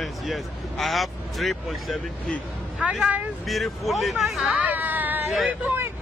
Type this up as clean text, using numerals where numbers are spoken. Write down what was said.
Yes, I have 3.7K. Hi guys. Beautiful ladies. Oh my God. Yeah.